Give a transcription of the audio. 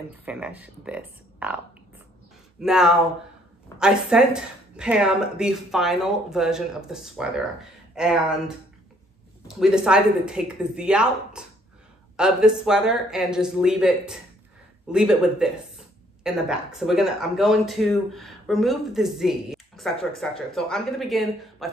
And finish this out. Now, I sent Pam the final version of the sweater, and we decided to take the Z out of the sweater and just leave it with this in the back. So I'm going to remove the Z, et cetera, et cetera. So I'm gonna begin by